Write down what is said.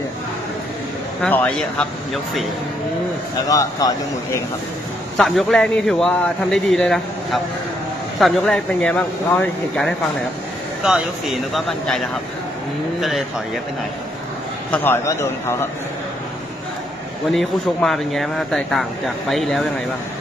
ฮะ ถอยเยอะครับ ยกสี่ แล้วก็ถอยจนหมุนเองครับ สามยกแรกนี่ถือว่าทำได้ดีเลยนะ ครับ สามยกแรกเป็นไงบ้างเล่าเหตุการณ์ให้ฟังหน่อยครับ ก็ยกสี่นึกว่ามั่นใจแล้วครับ ก็เลยถอยเยอะไปหน่อยครับ พอถอยก็โดนเขาครับ วันนี้คู่ชกมาเป็นไงบ้างแตกต่างจากไฟต์ที่แล้วยังไงบ้าง